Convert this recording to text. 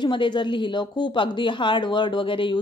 मध्ये जर लिहिलं, खूप अगदी हार्ड वर्ड वगैरे यूज.